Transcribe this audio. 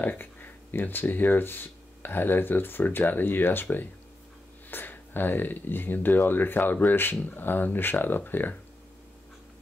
You can see here it's highlighted for Jeti USB. You can do all your calibration and your setup here.